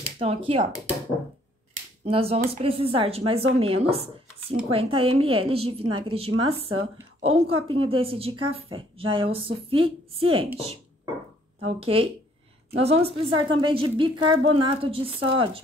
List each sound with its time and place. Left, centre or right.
0.2 s a woman's voice: right
2.0 s a woman's voice: right
11.6 s a woman's voice: right